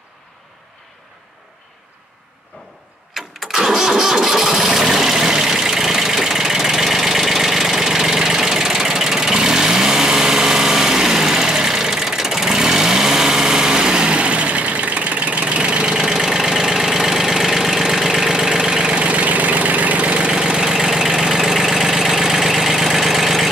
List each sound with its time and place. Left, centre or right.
3.2 s engine starting: centre; by 14.6 s right
15.4 s engine: right
16.1 s engine: centre
19.0 s engine: right
20.3 s engine: centre
20.7 s idling: centre